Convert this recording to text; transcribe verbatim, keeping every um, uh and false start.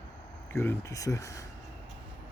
Görüntüsü.